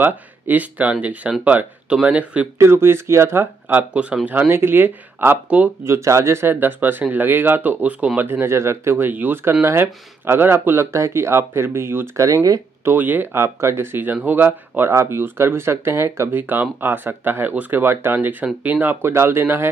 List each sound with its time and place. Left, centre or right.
0.0 s speech: right
2.6 s speech: right
5.9 s speech: right; by 8.3 s centre
8.3 s speech: right
16.3 s speech: right